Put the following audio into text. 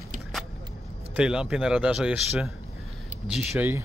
W tej lampie na radarze jeszcze dzisiaj